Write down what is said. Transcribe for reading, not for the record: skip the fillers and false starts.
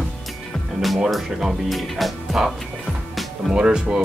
And the motors are going to be at the top. The motors will